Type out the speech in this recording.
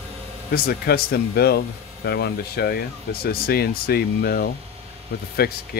This is a custom build that I wanted to show you. This is a CNC mill with a fixed